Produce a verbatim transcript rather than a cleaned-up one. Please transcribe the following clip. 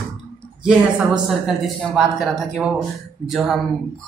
ये है सर वो सर्कल जिसकी मैं बात कर रहा था कि वो जो हम।